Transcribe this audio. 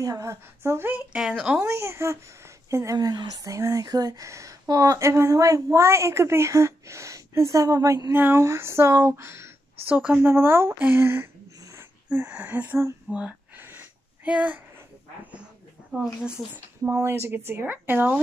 Have a selfie and only and everyone was saying when I could. Well, if by the way, why it could be this level right now. So come down below and it's more. Yeah. Well, this is Molly as you can see here, and all.